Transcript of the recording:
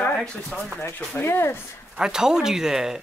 I actually saw him in the actual face? Yes. I told you that.